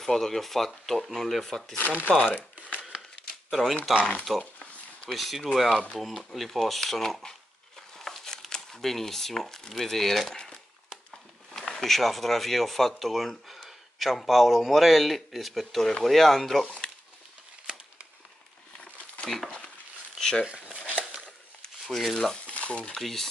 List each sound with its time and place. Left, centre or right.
0.0 s speech: centre
1.9 s speech: right
3.3 s crumpling: centre
4.3 s speech: centre
8.0 s crumpling: centre
8.5 s speech: centre
10.3 s crumpling: centre
11.6 s speech: centre
19.2 s speech: centre
20.2 s a sound: centre
21.8 s speech: centre
22.5 s frying: left
22.9 s speech: centre